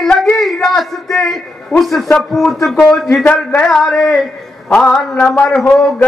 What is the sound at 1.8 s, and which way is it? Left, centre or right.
A man's voice, centre.